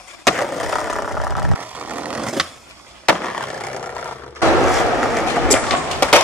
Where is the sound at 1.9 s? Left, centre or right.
Right.